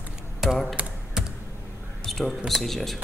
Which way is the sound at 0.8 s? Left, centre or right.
Right.